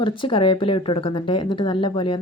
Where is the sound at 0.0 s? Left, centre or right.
Left.